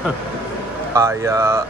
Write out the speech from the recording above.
I